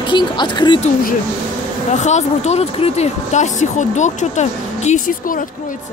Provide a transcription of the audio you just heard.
Кинг открытый уже. Hasbro тоже открытый. Tasty Hot Dog что-то. KFC скоро откроется.